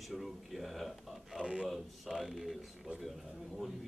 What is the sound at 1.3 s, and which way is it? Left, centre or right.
Speech, right.